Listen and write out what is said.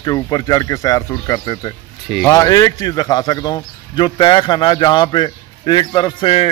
के ऊपर चढ़ के सैर सूर करते थे। हाँ, एक चीज़ दिखा सकता हूँ, जो तय खाना जहाँ पे एक तरफ से।